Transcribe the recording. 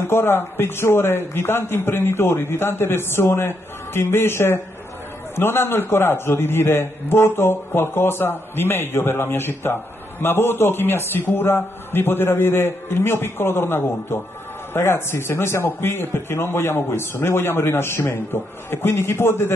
Ancora peggiore di tanti imprenditori, di tante persone che invece non hanno il coraggio di dire voto qualcosa di meglio per la mia città, ma voto chi mi assicura di poter avere il mio piccolo tornaconto. Ragazzi, se noi siamo qui è perché non vogliamo questo, noi vogliamo il rinascimento e quindi chi può determinare